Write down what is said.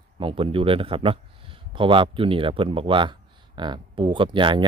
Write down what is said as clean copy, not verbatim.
หมองเพิ่นอยู่เลยนะครับเนาะเพราะว่าอยู่นี่แหละเพิ่นบอกว่า ปู่กับย่า